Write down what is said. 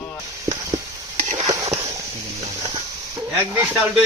এক দিক চাউল।